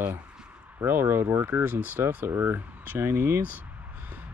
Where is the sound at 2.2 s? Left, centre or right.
Right.